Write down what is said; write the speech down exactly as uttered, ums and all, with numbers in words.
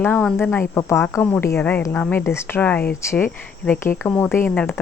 எல்லாம் வந்து நான் இப்போ பார்க்க முடியலை, எல்லாமே டிஸ்ட்ராய் ஆயிடுச்சு. இதை கேட்கும் போதே இந்த இடத்துல.